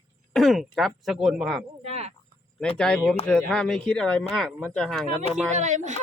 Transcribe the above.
กลับสกลบ่ครับ จ้า ในใจผมเถอะถ้าไม่คิดอะไรมาก มันจะห่างกันประมาณ ถ้าไม่คิดอะไรมาก